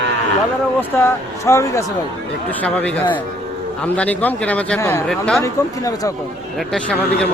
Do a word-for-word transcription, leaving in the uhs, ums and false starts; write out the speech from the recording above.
বাজারের অবস্থা স্বাভাবিক আছে ভাই। একটু স্বাভাবিক আছে। হ্যাঁ। আমদানি কম, কেনা বেচা কম, রেটটা হ্যাঁ, আমদানি কম, কিনা বেচা কম। রেটটা স্বাভাবিকের।